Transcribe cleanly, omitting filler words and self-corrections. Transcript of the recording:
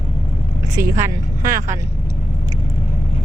สี่คัน ห้าคัน